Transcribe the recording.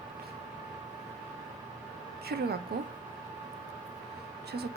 Q를 갖고 최소.